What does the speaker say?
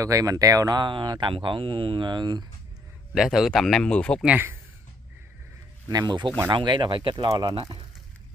Sau khi mình treo nó tầm khoảng để thử tầm 5-10 phút nha. 5-10 phút mà nó không gáy là phải kết lo lên đó.